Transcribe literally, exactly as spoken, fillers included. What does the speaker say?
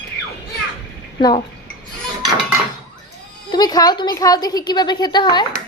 নাও, তুমি খাও, তুমি খাও, দেখি কিভাবে খেতে হয়।